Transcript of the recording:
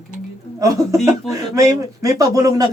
Oh. Hindi po totoo. May pabulong na.